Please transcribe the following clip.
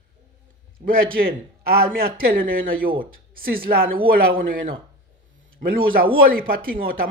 Brethren, all me I telling you, you know, youth. Sizzla and the whole of you, you know. Me lose a whole heap of thing out of